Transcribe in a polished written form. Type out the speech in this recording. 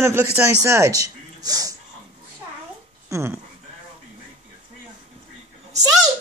Have a look at Danny Sage. Sage.